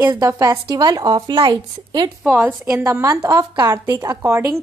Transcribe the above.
Is the festival of lights. It falls in the month of Kartik according